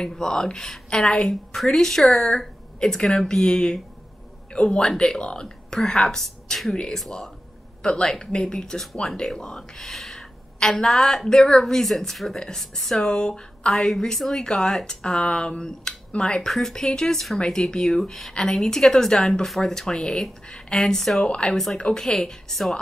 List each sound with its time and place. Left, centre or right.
0.0 s speech: centre
1.5 s speech: centre
7.8 s speech: centre
16.4 s speech: centre
21.2 s speech: left
21.5 s a woman's voice: centre